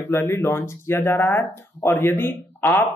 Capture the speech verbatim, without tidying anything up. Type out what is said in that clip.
Particularly launch किया जा रहा है। और यदि आप